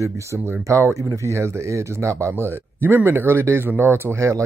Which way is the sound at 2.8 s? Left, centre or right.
Right.